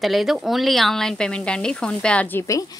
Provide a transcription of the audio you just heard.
లేదు, only online payment అండి, PhonePe are GPay.